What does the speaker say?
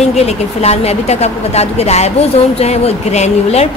लेकिन फिलहाल मैं अभी तक आपको बता दूं कि राइबोसोम जो है वो ग्रेन्युलर।